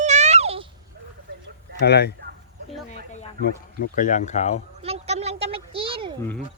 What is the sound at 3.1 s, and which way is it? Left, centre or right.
Speech, left.